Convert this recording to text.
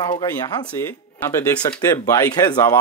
होगा यहाँ से। यहाँ पे देख सकते हैं बाइक है जावा।